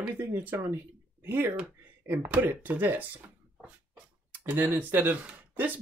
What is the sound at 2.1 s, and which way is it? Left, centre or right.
Speech, centre.